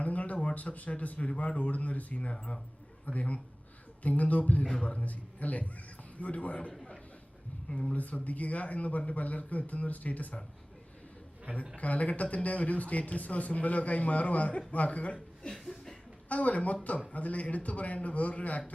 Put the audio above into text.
ആണുങ്ങളുടെ വാട്സപ്പ് സ്റ്റാറ്റസിൽ ഒരുപാട് ഓടുന്ന ഒരു സീനാണ് അദ്ദേഹം തെങ്ങുംതോപ്പിലിരുന്ന് പറഞ്ഞ സീൻ അല്ലേ? ഒരുപാട് നമ്മൾ ശ്രദ്ധിക്കുക എന്ന് പറഞ്ഞ് പലർക്കും എത്തുന്ന ഒരു സ്റ്റേറ്റസാണ് അത്. കാലഘട്ടത്തിന്റെ ഒരു സ്റ്റേറ്റസോ സിമ്പലോ ഒക്കെ ആയി മാറും ആ വാക്കുകൾ. അതുപോലെ മൊത്തം അതിൽ എടുത്തു പറയേണ്ട വേറൊരു ആക്ടർ.